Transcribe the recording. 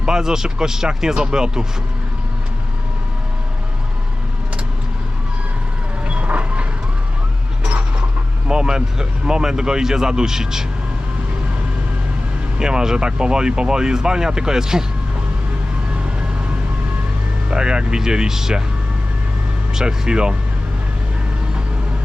Bardzo szybko ściachnie z obrotów. Moment, moment go idzie zadusić. Nie ma, że tak powoli, powoli zwalnia, tylko jest. Tak jak widzieliście przed chwilą.